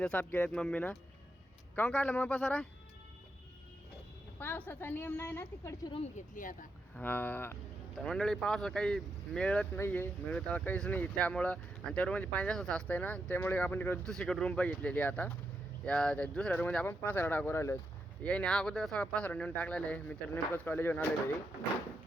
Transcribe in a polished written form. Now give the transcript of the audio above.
साफ केलेत मम्मीनं. काऊन काढलं मग पसारा? पावसाचा नियम नाही ना, तिकडची रूम घेतली आता. हा, तर मंडळी, पावसाचं काही मिळत नाही आहे, मिळत काहीच नाही त्यामुळं. आणि त्या रूममध्ये पाणी जास्त साचतंय ना, त्यामुळे आपण इकडे दुसरीकडे रूम बघितलेली आहे आता. या त्या दुसऱ्या रूममध्ये आपण पसारा टाकू राहिलो. याने अगोदर सगळा पसारा नेऊन टाकलेला आहे. मी तर नेमकंच कॉलेजवरून आलो घरी.